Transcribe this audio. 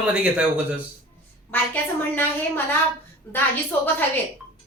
मध्ये घेताय उगाचच. बारक्याचं म्हणणं आहे, मला दाजी सोबत हवेत.